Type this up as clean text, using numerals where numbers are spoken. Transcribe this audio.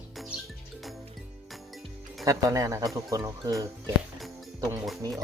ขั้นตอนแรกนะครับทุกคนก็คือแกะ ตรงหมุดนี้